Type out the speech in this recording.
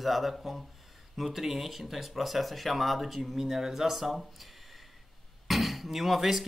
Com nutriente, então esse processo é chamado de mineralização. E uma vez que